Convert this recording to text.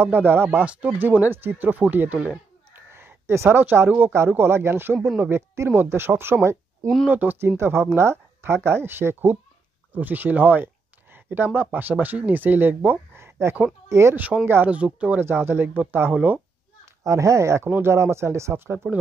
ভাবনা দ্বারা বাস্তব জীবনের চিত্র ফুটিয়ে তোলে। এছাড়াও চারু ও কারুকলা জ্ঞানসম্পন্ন ব্যক্তির মধ্যে সবসময় উন্নত চিন্তাভাবনা থাকায় সে খুব রুচিশীল হয়। এটা আমরা পাশাপাশি নিচেই লিখব। এখন এর সঙ্গে আরও যুক্ত করে যা যা লিখব তা হলো, আর হ্যাঁ, এখনও যারা আমার চ্যানেলটি সাবস্ক্রাইব করে।